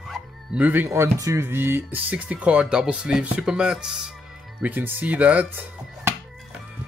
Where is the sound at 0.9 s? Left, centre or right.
Right.